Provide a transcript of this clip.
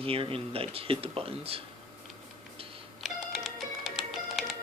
Here and like hit the buttons.